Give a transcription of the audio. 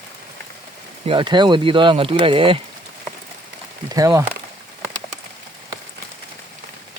ဒီအထဲဝင်ပြီးတော့ငါတွေးလိုက်တယ်ဒီထဲမှာ။